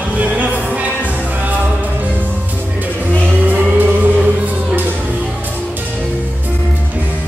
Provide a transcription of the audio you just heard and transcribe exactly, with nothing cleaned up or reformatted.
Living up a penthouse in a room.